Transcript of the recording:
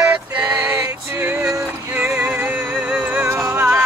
Birthday to you.